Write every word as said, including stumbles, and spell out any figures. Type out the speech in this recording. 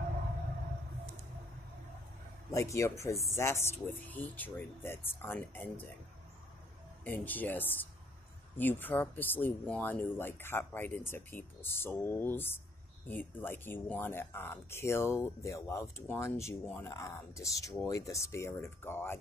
Like you're possessed with hatred that's unending. And just, you purposely want to like cut right into people's souls. You like you want to um, kill their loved ones. You want to um, destroy the spirit of God.